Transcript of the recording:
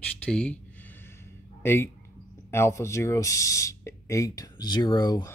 8 Alpha 080.